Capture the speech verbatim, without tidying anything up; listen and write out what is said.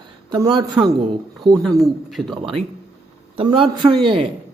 သမ္မတထရမ့်ကိုထိုးနှက်မှုဖြစ်သွားပါတယ်။သမ္မတထရမ့်ရဲ့